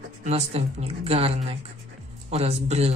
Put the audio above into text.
Następnie garnek oraz bryla.